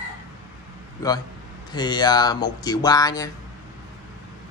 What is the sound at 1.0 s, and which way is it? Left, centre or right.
Speech, centre.